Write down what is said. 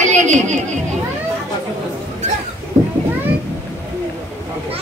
लेगी।